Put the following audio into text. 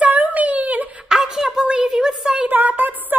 mean. I can't believe you would say that. That's so